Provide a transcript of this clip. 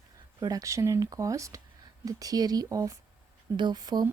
Production and cost, the theory of the firm.